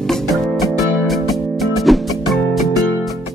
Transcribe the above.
(no speech)